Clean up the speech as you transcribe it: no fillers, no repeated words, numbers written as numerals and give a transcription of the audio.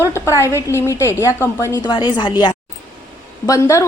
Private limited या कंपनीद्वारे झाली आहे. बंदर.